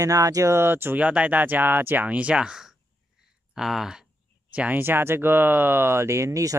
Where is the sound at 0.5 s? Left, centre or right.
Right.